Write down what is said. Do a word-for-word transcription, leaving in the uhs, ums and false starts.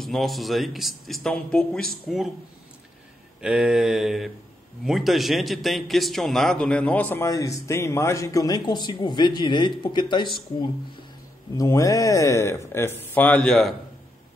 Nossos aí que estão um pouco escuro. É, muita gente tem questionado, né? Nossa, mas tem imagem que eu nem consigo ver direito porque está escuro. Não é, é falha.